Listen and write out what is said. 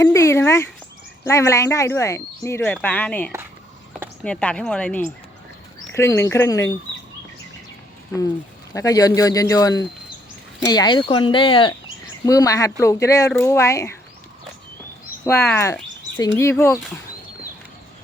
ดีเลยไหม ไล่แมลงได้ด้วย นี่ด้วยป้าเนี่ย เนี่ยตัดให้หมดเลยนี่ ครึ่งหนึ่งครึ่งหนึ่ง แล้วก็โยนโยนโยนโยน เนี่ยอยากให้ทุกคนได้ มือใหม่หัดปลูกจะได้รู้ไว้ ว่าสิ่งที่พวก